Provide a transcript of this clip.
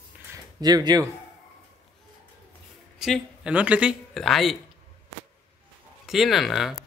జీవ్ జీవ్ చీ నోట్లో తీ ఆయి తీనన్నా.